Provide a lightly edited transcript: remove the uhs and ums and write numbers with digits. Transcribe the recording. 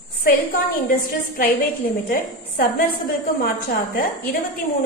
Celkon industries private limited சப்மர்சிபிளுக்கு மாற்றாக 23.